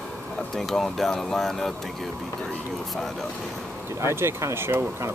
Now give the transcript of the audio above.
I think on down the line, I think it'll be great. You will find out then. Did IJ kind of show what kind of